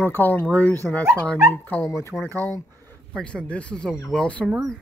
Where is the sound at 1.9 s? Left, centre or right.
Left.